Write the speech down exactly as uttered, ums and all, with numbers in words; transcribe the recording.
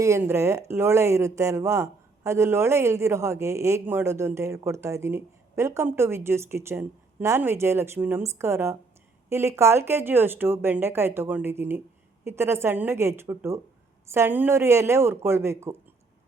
ಅಂದರೆ ಲೋಳೆ ಇರುತ್ತೆ ಅಲ್ವಾ, ಅದು ಲೋಳೆ ಇಲ್ದಿರೋ ಹಾಗೆ ಹೇಗೆ ಮಾಡೋದು ಅಂತ ಹೇಳ್ಕೊಡ್ತಾ ಇದ್ದೀನಿ. Welcome to Vijju's kitchen. ನಾನು ವಿಜಯಲಕ್ಷ್ಮಿ, ನಮಸ್ಕಾರ. ಇಲ್ಲಿ ಕಾಲು ಕೆ ಜಿಯಷ್ಟು ಬೆಂಡೆಕಾಯಿ ತೊಗೊಂಡಿದ್ದೀನಿ. ಈ ಥರ ಸಣ್ಣಗೆ ಹೆಚ್ಚಿಬಿಟ್ಟು ಸಣ್ಣ ಉರಿಯಲ್ಲೇ ಹುರ್ಕೊಳ್ಬೇಕು.